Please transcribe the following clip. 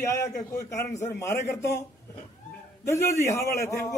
आया के कोई कारण सर मारे करतो दजो जी हावळ थे।